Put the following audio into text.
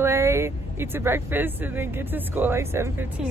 Eat some breakfast, and then get to school like 7:15.